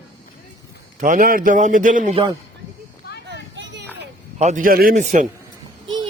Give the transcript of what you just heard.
Taner devam edelim mi? Gel. Hadi gel, iyi misin?